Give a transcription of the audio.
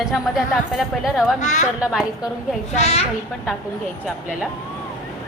त्याच्यामध्ये आता आपल्याला पहिला रवा मिक्सरला बारीक करून घ्यायचा आणि दही पण टाकून घ्यायची आपल्याला.